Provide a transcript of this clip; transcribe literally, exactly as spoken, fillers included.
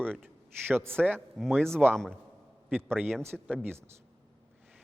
Що це ми з вами, підприємці та бізнес.